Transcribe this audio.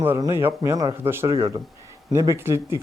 Yapmayan arkadaşları gördüm. Ne beklediklerini.